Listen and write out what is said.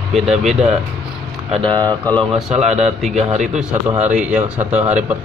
Beda-beda. Ada kalau nggak salah ada 3 hari itu, satu hari yang satu hari.